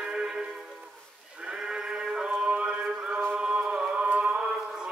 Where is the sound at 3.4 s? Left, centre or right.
Centre.